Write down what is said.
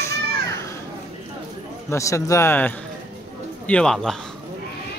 那现在夜晚了。